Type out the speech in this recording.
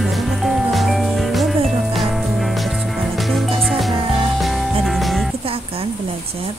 Warahmatullahi wabarakatuh. Berjumpa lagi dengan Kak Sarah. Hari ini kita akan belajar.